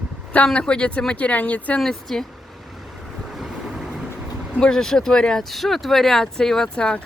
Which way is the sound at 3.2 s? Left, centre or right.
Centre.